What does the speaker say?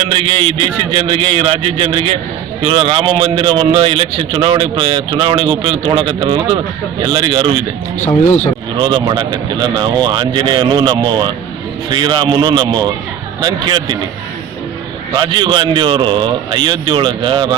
ಜನರಿಗೆ, ಈ ದೇಶದ ಜನರಿಗೆ, ಈ ರಾಜ್ಯದ ಜನರಿಗೆ ಇವರ ರಾಮ ಮಂದಿರವನ್ನು ಎಲೆಕ್ಷನ್ ಚುನಾವಣೆಗೆ ಉಪಯೋಗ ತೊಗೊಳಕತ್ತಾರ ಅನ್ನೋದು ಎಲ್ಲರಿಗೂ ಅರಿವಿದೆ. ವಿರೋಧ ಮಾಡಕತ್ತಿಲ್ಲ ನಾವು. ಆಂಜನೇಯನು ನಮ್ಮವ, ಶ್ರೀರಾಮನು ನಮ್ಮವ. ನಾನು ಕೇಳ್ತೀನಿ, ರಾಜೀವ್ ಗಾಂಧಿಯವರು ಅಯೋಧ್ಯೆ ಒಳಗೆ.